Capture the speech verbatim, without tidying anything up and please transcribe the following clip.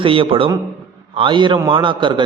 செய்யப்படும் ஆயிரம் மாணாக்கர்கள்.